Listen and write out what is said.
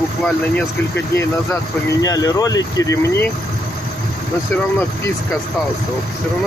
Буквально несколько дней назад поменяли ролики, ремни, но все равно писк остался. Вот все равно.